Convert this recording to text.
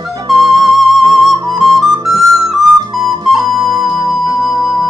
(no speech)